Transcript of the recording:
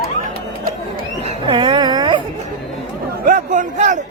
Phone काढ.